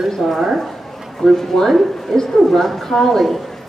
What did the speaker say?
Are Group 1 is the Rough Collie.